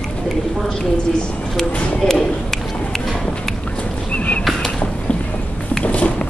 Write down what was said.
The departure gate is 20A.